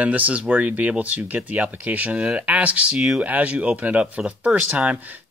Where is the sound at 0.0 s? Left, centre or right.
Right.